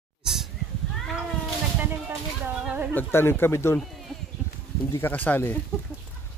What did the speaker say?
Nagtanim kami doon. Nagtanim kami doon. Hindi ka kasali.